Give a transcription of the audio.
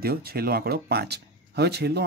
છેલ્લો આંકડો 5. હવે છેલ્લો.